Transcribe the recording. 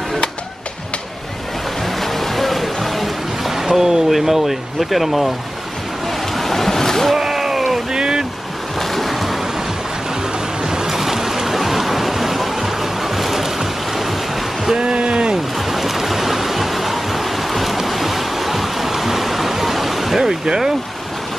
Holy moly, look at them all. Whoa, dude. Dang. There we go.